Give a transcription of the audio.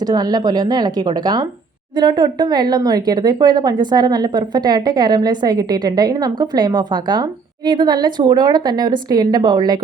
നല്ല പോലെ ഒന്ന് ഇളക്കി കൊടുക്കാം. ഇതിലോട്ട് ഒട്ടും വെള്ളമൊന്നും ഒഴിക്കരുത്. ഇപ്പോൾ ഇത് പഞ്ചസാര നല്ല പെർഫെക്റ്റ് ആയിട്ട് കാരമലൈസ് ആയി കിട്ടിയിട്ടുണ്ട്. ഇനി നമുക്ക് ഫ്ലെയിം ഓഫ് ആക്കാം. ഇനി ഇത് നല്ല ചൂടോടെ തന്നെ ഒരു സ്റ്റീലിന്റെ ബൗളിലേക്ക്